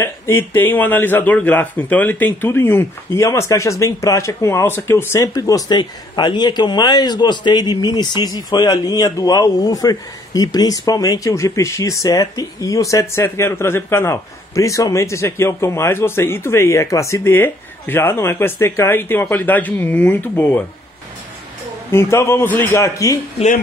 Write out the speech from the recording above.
E tem um analisador gráfico, então ele tem tudo em um. E é umas caixas bem práticas com alça que eu sempre gostei. A linha que eu mais gostei de Mini System foi a linha Dual Woofer e principalmente o GPX 7 e o 77 que quero trazer para o canal. Principalmente esse aqui é o que eu mais gostei. E tu vê, é classe D, já não é com STK e tem uma qualidade muito boa. Então vamos ligar aqui.